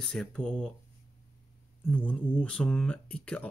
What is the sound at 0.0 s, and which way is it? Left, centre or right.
Speech, centre.